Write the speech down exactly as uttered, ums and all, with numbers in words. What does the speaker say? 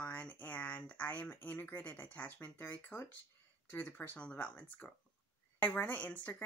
And I am an integrated attachment theory coach through the Personal Development School. I run an Instagram.